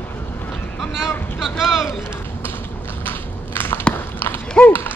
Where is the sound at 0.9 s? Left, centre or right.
Centre.